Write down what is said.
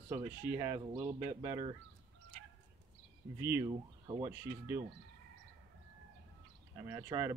So that she has a little bit better view of what she's doing. I mean, I try to